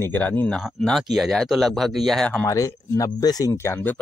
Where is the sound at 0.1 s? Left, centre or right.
Left.